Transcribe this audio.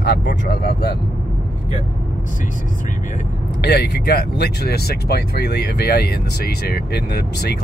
I'd much rather have them. You could get C63 V8. Yeah, you could get literally a 6.3 litre V8 in the C